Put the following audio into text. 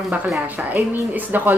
Bakla siya. I mean, is the